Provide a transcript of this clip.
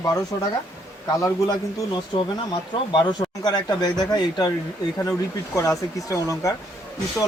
1200 টাকা। কালারগুলা কিন্তু নষ্ট হবে না, মাত্র 1200 টাকার একটা ব্যাগ দেখায়। এটা এখানেও রিপিট করা আছে কৃষ্ণ অলঙ্কার। কৃষ্ণ।